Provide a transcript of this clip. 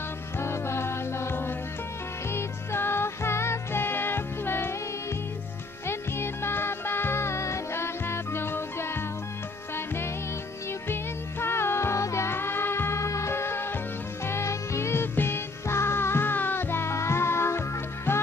Of our Lord. Each soul has their place, and in my mind I have no doubt, by name you've been called out, and you've been called out.